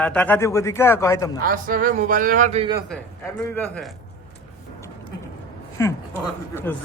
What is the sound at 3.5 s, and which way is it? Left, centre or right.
Speech, centre.